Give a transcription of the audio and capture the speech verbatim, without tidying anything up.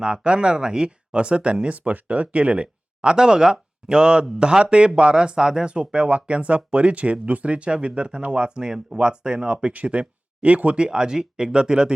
नाकारणार नाही असं त्यांनी स्पष्ट केलेलं आहे. आता बघा, दहा ते बारा साध्या सोप्या वाक्यांचा परिच्छेद दुसरीच्या विद्यार्थ्यांना वाचणे वाचता येणं अपेक्षित आहे. एक होती आजी, एकदा तिला.